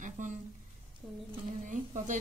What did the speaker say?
এখন মনে নেই কত।